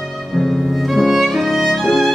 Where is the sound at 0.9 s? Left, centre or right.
Centre.